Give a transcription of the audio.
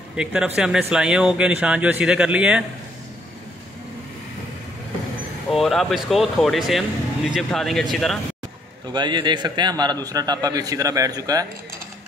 एक तरफ से हमने सिलाइयों के निशान जो है सीधे कर लिए हैं और अब इसको थोड़े से हम नीचे उठा देंगे अच्छी तरह। तो गाइस ये देख सकते हैं हमारा दूसरा टापा भी अच्छी तरह बैठ चुका है।